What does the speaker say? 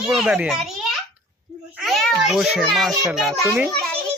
সম্পূর্ণ দাঁড়িয়ে? বসে, মাশাআল্লাহ। তুমি?